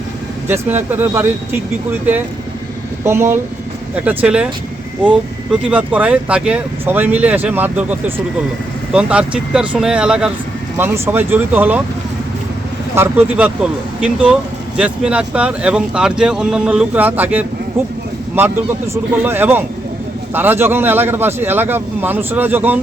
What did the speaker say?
Jasmine আক্তারের বাড়ির ঠিক বিপরীতে কমল একটা ছেলে, ও প্রতিবাদ করায় তাকে সবাই মিলে এসে মারধর করতে শুরু করলো। তখন তার চিৎকার শুনে এলাকার মানুষ সবাই জড়িত হলো, তার প্রতিবাদ করলো। কিন্তু জেসমিন আক্তার এবং তার যে অন্যান্য লোকরা তাকে খুব মারধর করতে শুরু করলো এবং তারা যখন এলাকার মানুষরা যখন।